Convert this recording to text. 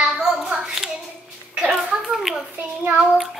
Have a muffin. Can I have a muffin, y'all?